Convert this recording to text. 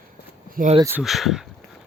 No ale cóż.